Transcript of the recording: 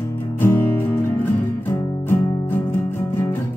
(no speech)